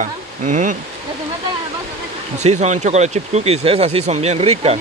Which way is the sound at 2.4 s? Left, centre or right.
Right.